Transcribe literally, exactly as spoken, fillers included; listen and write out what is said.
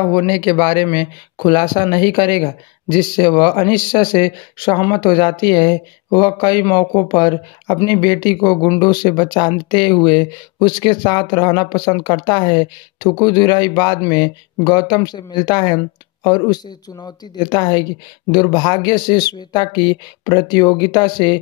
होने के बारे में खुलासा नहीं करेगा, जिससे वह अनिच्छा से सहमत हो जाती है। वह कई मौकों पर अपनी बेटी को गुंडों से बचाते हुए उसके साथ रहना पसंद करता है। थूकुदुराई बाद में गौतम से मिलता है और उसे चुनौती देता है। दुर्भाग्य से श्वेता की प्रतियोगिता से।